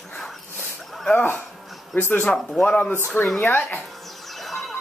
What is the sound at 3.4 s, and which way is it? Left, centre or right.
Speech, left.